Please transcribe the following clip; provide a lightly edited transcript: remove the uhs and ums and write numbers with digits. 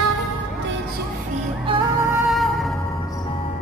Did you feel us?